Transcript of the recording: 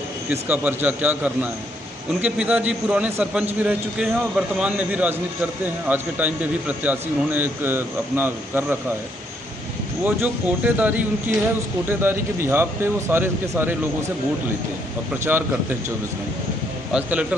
किसका पर्चा क्या करना है। उनके पिताजी पुराने सरपंच भी रह चुके हैं और वर्तमान में भी राजनीति करते हैं। आज के टाइम पे भी प्रत्याशी उन्होंने एक अपना कर रखा है। वो जो कोटेदारी उनकी है, उस कोटेदारी के बिहाफ पे वो सारे के सारे लोगों से वोट लेते हैं और प्रचार करते हैं 24 घंटे। आज कलेक्टर।